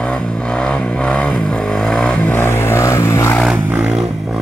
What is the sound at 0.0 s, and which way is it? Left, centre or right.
Vehicle, centre.